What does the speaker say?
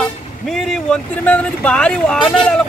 మీరు ఈ వంతెన మీద నుంచి భారీ వాహనాలు.